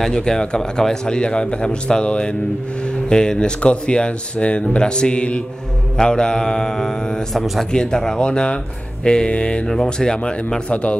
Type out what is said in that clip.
Año que acaba de salir, acaba de empezar, hemos estado en Escocia, en Brasil, ahora estamos aquí en Tarragona, nos vamos a ir en marzo a toda.